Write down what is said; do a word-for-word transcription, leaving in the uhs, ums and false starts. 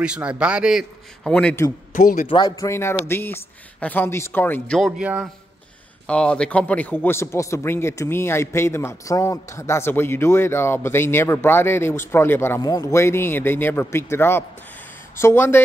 Reason I bought it, I wanted to pull the drivetrain out of this. I found this car in Georgia. Uh, the company who was supposed to bring it to me, I paid them up front. That's the way you do it. Uh, but they never brought it. It was probably about a month waiting, and they never picked it up. So one day